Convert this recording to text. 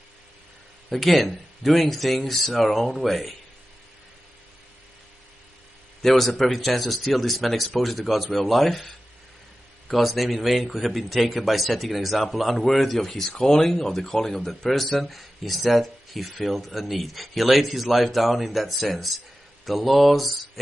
Again, doing things our own way. There was a perfect chance to steal this man's exposure to God's way of life. God's name in vain could have been taken by setting an example unworthy of his calling, of the calling of that person. Instead, he filled a need. He laid his life down in that sense. The laws